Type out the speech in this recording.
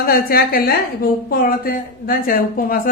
வந்து அதை சேர்க்கல. இப்போ உப்பு அவ்வளோத்தையும் தான் உப்பு. மசாலா.